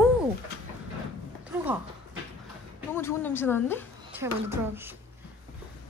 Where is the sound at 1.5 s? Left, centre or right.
Centre.